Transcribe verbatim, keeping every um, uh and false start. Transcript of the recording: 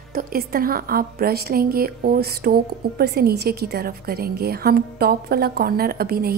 तो इस तरह आप ब्रश लेंगे और स्ट्रोक ऊपर से नीचे की तरफ करेंगे। हम टॉप वाला कॉर्नर अभी नहीं।